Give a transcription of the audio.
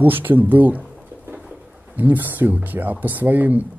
Пушкин был не в ссылке, а по своим